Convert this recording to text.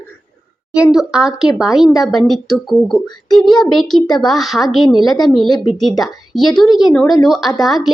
ಎಂದು ಆಕೆ ಬಾಯಿಂದ ಬಂದಿತ್ತು ಕೂಗು. ದಿವ್ಯಾ ಬೇಕಿದ್ದವ ಹಾಗೆ ನೆಲದ ಮೇಲೆ ಬಿದ್ದಿದ್ದ. ಎದುರಿಗೆ ನೋಡಲು ಅದಾಗಲೇ.